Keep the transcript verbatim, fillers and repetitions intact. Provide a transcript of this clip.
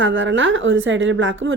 സാധാരണ ഒരു സൈഡിൽ ബ്ലാക്കും.